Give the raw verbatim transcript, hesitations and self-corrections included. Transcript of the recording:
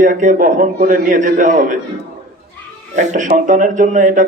বহন করে নিয়ে যেতে হবে। একটা সন্তানের জন্য এটা।